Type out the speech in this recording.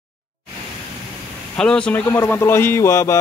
Halo, assalamualaikum warahmatullahi wabarakatuh.